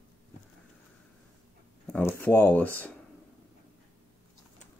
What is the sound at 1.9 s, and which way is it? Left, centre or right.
Speech, centre.